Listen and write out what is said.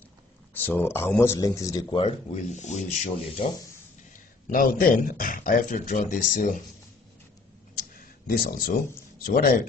So how much length is required we'll show later. Now then I have to draw this also. So what I